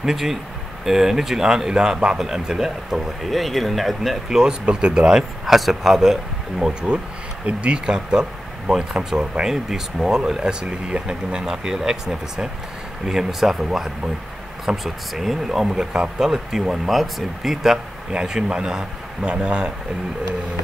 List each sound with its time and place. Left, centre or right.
0.0 s speech: centre
4.4 s speech: centre
7.4 s speech: right